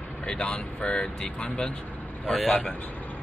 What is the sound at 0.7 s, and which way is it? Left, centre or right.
Speech, left.